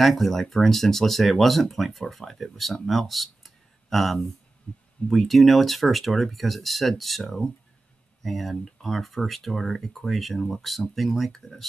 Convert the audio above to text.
Like, for instance, let's say it wasn't 0.45, it was something else. We do know it's first order because it said so, and our first order equation looks something like this.